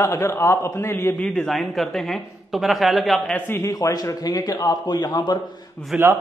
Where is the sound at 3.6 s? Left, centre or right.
Left.